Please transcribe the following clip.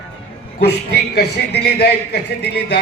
कुस्ती कशी दिली जाईल, कशी दिली जाईल.